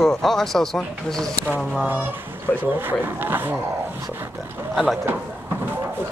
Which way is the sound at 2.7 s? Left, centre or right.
Right.